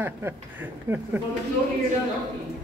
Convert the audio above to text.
So for the floor.